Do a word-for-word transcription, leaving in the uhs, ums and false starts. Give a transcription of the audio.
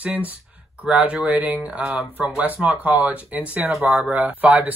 Since graduating um, from Westmont College in Santa Barbara five to